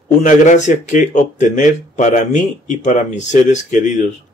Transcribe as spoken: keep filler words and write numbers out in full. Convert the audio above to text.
Una gracia que obtener para mí y para mis seres queridos.